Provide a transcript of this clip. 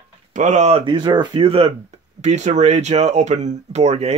But these are a few of the Beats of Rage open board games.